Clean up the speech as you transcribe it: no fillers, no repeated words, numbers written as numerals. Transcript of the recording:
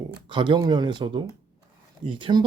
가격 면에서도 이 캔버스.